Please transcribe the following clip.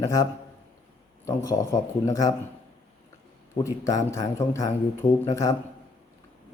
นะครับ ต้องขอขอบคุณนะครับ ผู้ติดตามทางช่องทาง YouTube นะครับ